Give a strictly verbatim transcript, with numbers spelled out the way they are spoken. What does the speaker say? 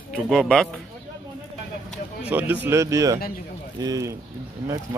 To go back. So this lady here, he, he makes.